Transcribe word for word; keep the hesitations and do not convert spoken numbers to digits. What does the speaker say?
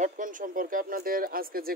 লটকন সম্পর্কে আপনাদের আজকে যে